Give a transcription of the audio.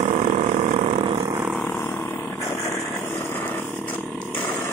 (no speech)